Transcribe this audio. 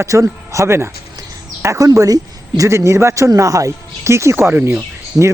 নির্বাচন হবে না। এখন বলি, যদি নির্বাচন না হয় কি কি করণীয়।